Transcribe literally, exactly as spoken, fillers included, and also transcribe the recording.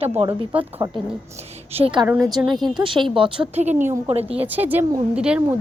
বড় বিপদ ঘটেনি। সেই কারণের জন্য কিন্তু সেই বছর থেকে নিয়ম করে দিয়েছে যে মন্দিরের মধ্যে।